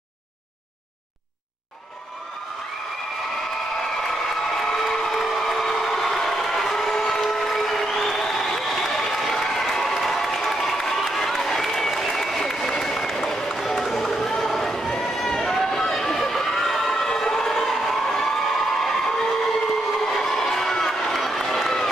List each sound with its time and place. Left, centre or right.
4.0 s a sound: centre
11.4 s applause: centre
15.9 s crowd: centre